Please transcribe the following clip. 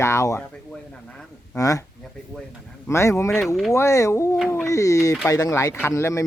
าวอ่ะ อย่าไปอวยขนาดนั้น ฮะ อย่าไปอวยขนาดนั้น ไม่ผมไม่ได้อวยโอ้ยไปตั้งหลายคันแล้วไม่